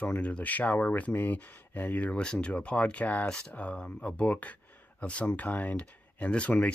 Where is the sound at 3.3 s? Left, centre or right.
Centre.